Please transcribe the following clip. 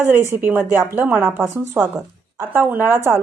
रेसिपीमध्ये आपलं मनापासून स्वागत. आता उन्हाळा चालू.